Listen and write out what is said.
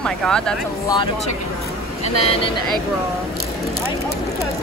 Oh my god, that's a lot of chicken. And then an egg roll.